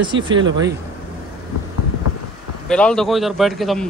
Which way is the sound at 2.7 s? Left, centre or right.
Centre.